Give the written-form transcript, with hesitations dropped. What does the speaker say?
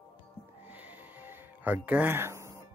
Acá.